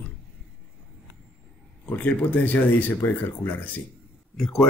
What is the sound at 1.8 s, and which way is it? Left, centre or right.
A man's voice, left.